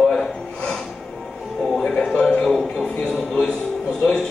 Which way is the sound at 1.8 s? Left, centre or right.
Centre.